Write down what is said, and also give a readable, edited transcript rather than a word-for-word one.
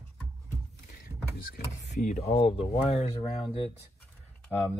I'm just gonna feed all of the wires around it.